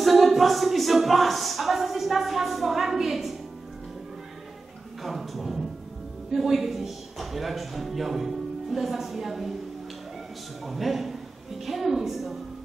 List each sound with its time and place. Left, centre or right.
0.0 s a sound: centre
5.0 s a man's voice: centre
10.7 s a man's voice: centre